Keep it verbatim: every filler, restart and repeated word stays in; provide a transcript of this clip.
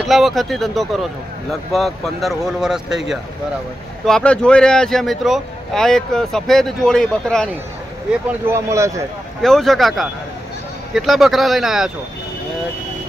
કેટલા વખતથી ધંધો કરો છો? લગભગ પંદર સોળ વર્ષ થઈ ગયા. બરાબર. તો આપણે જોઈ રહ્યા છીએ મિત્રો, આ એક સફેદ જોડી બકરાની એ પણ જોવા મળે છે. કેવું છે કાકા, કેટલા બકરા લઈને આવ્યા છો?